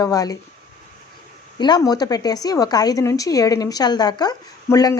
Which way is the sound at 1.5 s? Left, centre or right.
Centre.